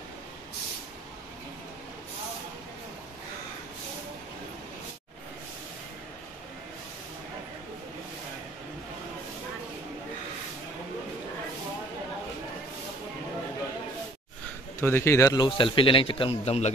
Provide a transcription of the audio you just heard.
तो देखिए इधर लोग सेल्फी लेने के चक्कर में एकदम लगे।